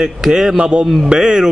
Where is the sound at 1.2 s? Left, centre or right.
Right.